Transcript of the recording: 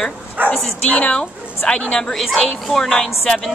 This is Dino. His ID number is A497.